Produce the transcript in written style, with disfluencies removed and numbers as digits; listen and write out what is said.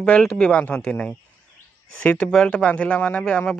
Belt ବି ବାନ୍ଧନ୍ତି ନାହିଁ। Seat belt ବାନ୍ଧିଲା ମାନେ ବି ଆମେ।